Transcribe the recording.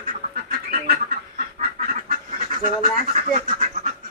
Scholastic.